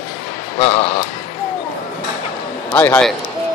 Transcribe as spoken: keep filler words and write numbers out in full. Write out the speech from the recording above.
ああ、はいはい。